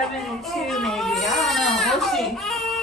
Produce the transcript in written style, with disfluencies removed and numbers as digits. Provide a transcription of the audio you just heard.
7-2 maybe. I don't know. We'll see.